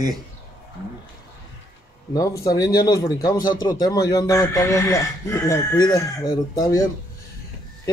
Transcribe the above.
No, pues está bien, ya nos brincamos a otro tema. Yo andaba todavía en la cuida, pero está bien.